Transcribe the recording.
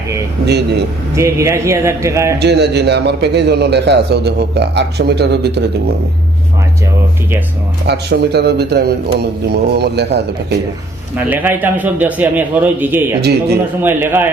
লাগে। জি, জি। যে 82,000 টাকা। জি না, জি না, আমার প্যাকেজ অনো লেখা আছে, ও দেখউক্কা, 800 মিটারের ভিতরে দিব আমি। আচ্ছা, ও ঠিক আছে। 800 মিটারের ভিতরে আমি অনো দিব, ও আমার লেখা আছে প্যাকেজে। না, লেখা এটা আমি সব দেখছি, আমি একবার ওই দিকেই আর জি, কোনো কোনো সময় লেখা।